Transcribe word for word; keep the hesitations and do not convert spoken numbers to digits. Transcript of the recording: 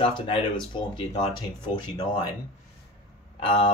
After NATO was formed in nineteen forty-nine, um,